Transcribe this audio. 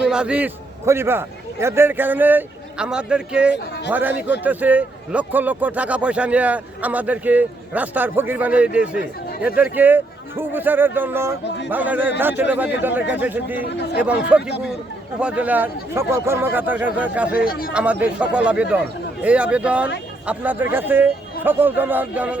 আজিজ খলিফা, এদের কারণে আমাদেরকে হয়রানি করতেছে, লক্ষ লক্ষ টাকা পয়সা নিয়ে আমাদেরকে রাস্তার ফকির বানিয়ে দিয়েছে। এদেরকে সুবিচারের জন্য বাংলাদেশ জাতীয়তাবাদী দলের কাছে এসেছি এবং সখীপুর উপজেলার সকল কর্মকর্তার কাছে আমাদের সকল আবেদন। এই আবেদন আপনাদের কাছে সকল।